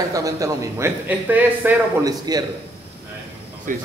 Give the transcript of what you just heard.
Exactamente lo mismo. Este es 0 por la izquierda. Sí.